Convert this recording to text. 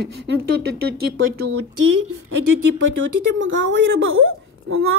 Tuti patuti. Ay, tuti patuti. Mag-away ra ba, oh? Mga.